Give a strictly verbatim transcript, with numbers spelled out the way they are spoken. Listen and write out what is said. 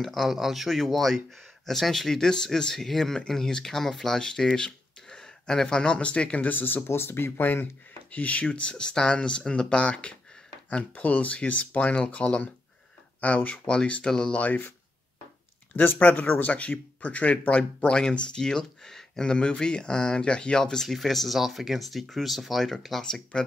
I'll, I'll show you why. Essentially, this is him in his camouflage state. And if I'm not mistaken, this is supposed to be when he shoots Stantz in the back and pulls his spinal column out while he's still alive. This Predator was actually portrayed by Brian Steele in the movie, and yeah, he obviously faces off against the Crucified or classic Predator.